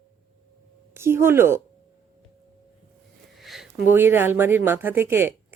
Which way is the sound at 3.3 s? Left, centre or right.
Centre.